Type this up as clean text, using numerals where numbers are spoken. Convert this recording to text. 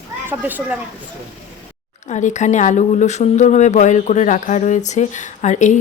সব 150 গ্রামের পিস। আর এখানে আলুগুলো সুন্দরভাবে বয়েল করে রাখা রয়েছে। আর এই